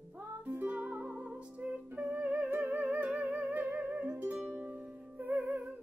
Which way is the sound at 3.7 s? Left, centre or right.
Right.